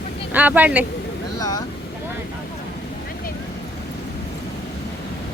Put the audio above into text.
ಹಾ, ಪಾಡ್ಲೆ.